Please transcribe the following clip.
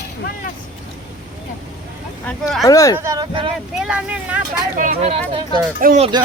પેલા મેં ના પાડ્યું.